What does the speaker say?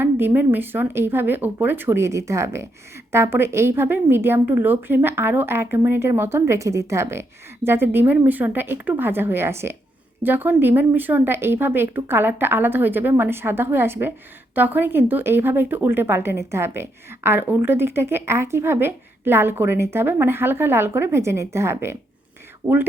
ডিমের মিশ্রণ এইভাবে ওপরে ছড়িয়ে দিতে হবে। তারপরে এইভাবে medium to low ফ্লেমে আরও 1 মিনিটের মতন রেখে দিতে হবে, যাতে ডিমের মিশ্রণটা একটু ভাজা হয়ে আসে। যখন ডিমের মিশ্রণটা এইভাবে একটু কালারটা আলাদা হয়ে যাবে, মানে সাদা হয়ে আসবে, তখনই কিন্তু এইভাবে একটু উল্টে পাল্টে নিতে হবে। আর উল্টো দিকটাকে একইভাবে লাল করে নিতে হবে, মানে হালকা লাল করে ভেজে নিতে হবে। উল্টে।